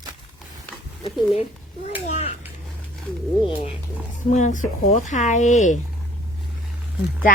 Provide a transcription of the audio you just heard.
มาพี่ไหม เนี่ย เมืองสุโขทัย จ้ะ